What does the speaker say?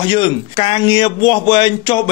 យើងការងារវាស់វែងចុះ។